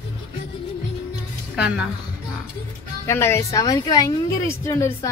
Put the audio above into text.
കാണാ കണ്ട ഗൈസ്, അവനിക്ക് ഭയങ്കര ഇഷ്ടമുണ്ട് ഒരു.